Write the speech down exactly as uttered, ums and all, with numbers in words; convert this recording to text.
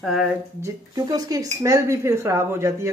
क्योंकि उसकी स्मेल भी फिर ख़राब हो जाती है।